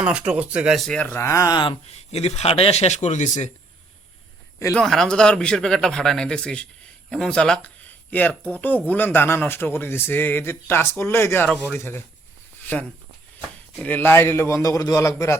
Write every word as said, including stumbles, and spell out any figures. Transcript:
নষ্ট করছে গাইছে আর রাম, এদি ফাটাইয়া শেষ করে দিছে। এরকম হারামজাদা আর বিষের প্যাকেটটা ফাটায় নাই, দেখছিস এমন চালাক। ইয়ার কত গুলেন দানা নষ্ট করে দিছে। এদের টাচ করলে এদের আরো ভরি থাকে। লাইট এলে বন্ধ করে দেওয়া লাগবে রাত।